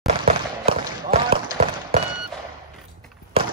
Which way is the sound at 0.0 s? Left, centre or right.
Centre.